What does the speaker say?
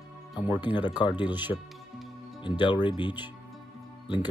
I'm working at a car dealership in Delray Beach, Lincoln.